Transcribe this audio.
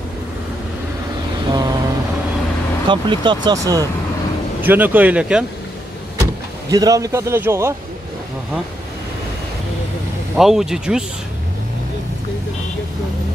Комплектациясы жөнөкөй эле экен. Гидравлика деле жок, а? Audi 100.